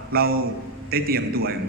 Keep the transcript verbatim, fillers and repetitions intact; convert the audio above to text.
เราได้เตรียมตัวอย่าง